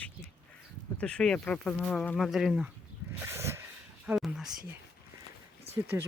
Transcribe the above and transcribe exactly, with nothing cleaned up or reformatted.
Ото що я пропонувала модрину. Але у нас є. Цю теж.